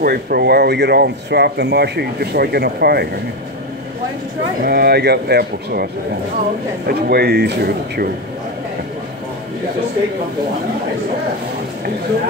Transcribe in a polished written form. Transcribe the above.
For a while, they get all soft and mushy, just like in a pie. Right? Why don't you try it? I got applesauce at home. Oh, okay. It's way easier to chew.